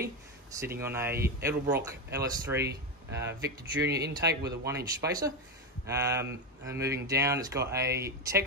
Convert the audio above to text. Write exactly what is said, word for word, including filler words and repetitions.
Sitting on a Edelbrock L S three uh, Victor Junior intake with a one inch spacer. Um, and moving down, it's got a Tech